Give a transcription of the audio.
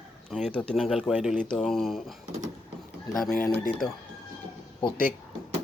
Ito tinanggal ko, idol, ito ang daming ano dito, putik.